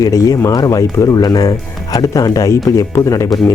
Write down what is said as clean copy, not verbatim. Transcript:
இடையே மாற வாய்ப்புகள் உள்ளன. அடுத்த ஆண்டு IPL எப்போது நடைபெறும்?